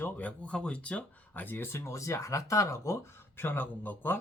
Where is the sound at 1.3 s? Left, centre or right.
Left.